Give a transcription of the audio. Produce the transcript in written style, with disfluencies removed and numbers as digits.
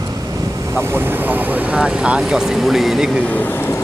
ตำบลพิทองอำเภอท่าช้างจังหวัดสิงห์บุรีนี่คือ